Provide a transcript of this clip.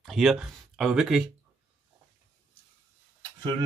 Hier, also wirklich schöne.